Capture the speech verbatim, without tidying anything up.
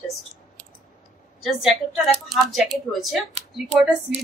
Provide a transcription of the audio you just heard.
Just just জ্যাকেটটা দেখো, half jacket রয়েছে, three quarter sleeve.